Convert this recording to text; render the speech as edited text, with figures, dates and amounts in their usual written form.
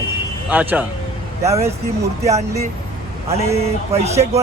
त्यावेळेस ती मूर्ती आणली आणि पैसे गोळा.